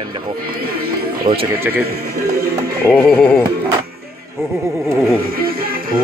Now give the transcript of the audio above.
Oh, check it, check it. Oh. Oh.